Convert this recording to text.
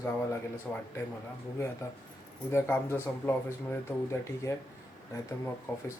जावं लागेल असं वाटतंय मला. बघूया आता, उद्या काम जर संपलं ऑफिसमध्ये तर उद्या ठीक आहे, नाहीतर मग ऑफिस.